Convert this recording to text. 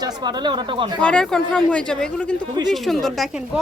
Charge পাঠালে অর্ডারটা confirm. Order confirm হয়ে যাবে। এগুলো কিন্তু খুবই সুন্দর দেখেন।